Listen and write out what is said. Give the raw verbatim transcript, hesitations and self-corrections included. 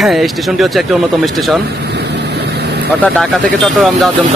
এই স্টেশনটি হচ্ছে একটি অন্যতম স্টেশন, অর্থাৎ ঢাকা থেকে চট্টগ্রাম যাওয়ার জন্য।